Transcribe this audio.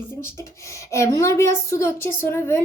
İzlemiştik. Bunları biraz su dökeceğiz. Sonra böyle.